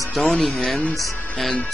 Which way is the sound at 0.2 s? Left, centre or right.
Centre.